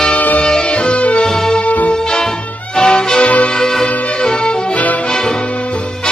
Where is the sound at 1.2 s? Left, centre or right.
Centre.